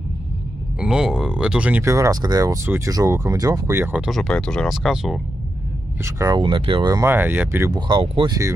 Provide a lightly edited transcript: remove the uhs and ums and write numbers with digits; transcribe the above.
Ну, это уже не первый раз, когда я вот свою тяжелую командировку ехал, я тоже про это уже рассказывал. В Йошкар-Олу на 1 мая я перебухал кофе, и у